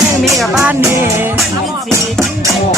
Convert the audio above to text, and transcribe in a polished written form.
มีกับบ้านนี้